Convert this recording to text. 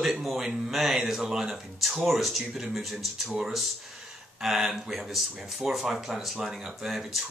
Bit more in May, there's a line up in Taurus. Jupiter moves into Taurus, and we have 4 or 5 planets lining up there.